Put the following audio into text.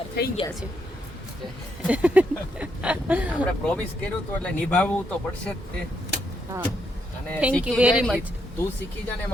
થઈ ગયા છે. આપણે પ્રોમિસ કર્યું હતું એટલે નિભાવવું તો પડશે જ તે. હા. Thank you અને શીખી જાય ને very much. તું શીખી જા ને.